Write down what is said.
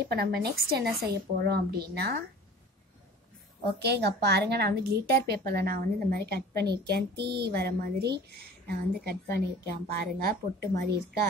இப்போ நம்ம நெக்ஸ்ட் என்ன செய்ய போகிறோம் அப்படின்னா, ஓகே இங்கே பாருங்கள், நான் வந்து கிளிட்டர் பேப்பரில் நான் வந்து இந்த மாதிரி கட் பண்ணியிருக்கேன். தீ வர மாதிரி நான் வந்து கட் பண்ணியிருக்கேன் பாருங்கள், பொட்டு மாதிரி இருக்கா.